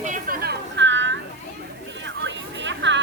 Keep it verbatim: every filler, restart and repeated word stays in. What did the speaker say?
มีขนมค่ะ มีโออิชิค่ะ